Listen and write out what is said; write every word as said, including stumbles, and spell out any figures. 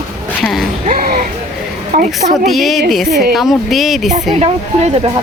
হ্যাঁ, দেখছো, দিয়েই দিয়েছে, কামড় দিয়েই দিছে। খুলে যাবে।